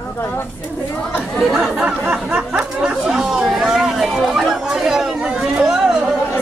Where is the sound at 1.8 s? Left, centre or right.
Right.